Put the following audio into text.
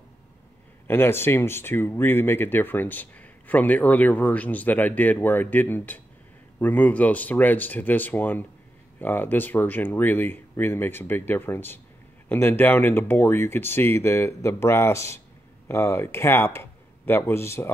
And that seems to really make a difference from the earlier versions that I did where I didn't remove those threads to this one. This version really, really makes a big difference. And then down in the bore, you could see the brass cap that was